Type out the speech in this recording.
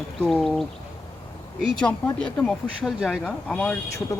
তো এই চম্পাহাটি একটা মফস্বল জায়গা। আমার ছোটো।